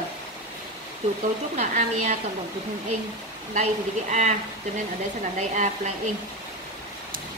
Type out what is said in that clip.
Chủ cấu trúc là am is are cộng động từ thêm ing. Đây thì cái are, cho nên ở đây sẽ là they are playing.